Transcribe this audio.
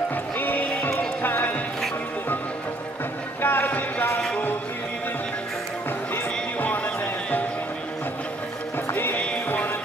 Any old kind of music, gotta be rock roll music. If you wanna dance with me, if you wanna.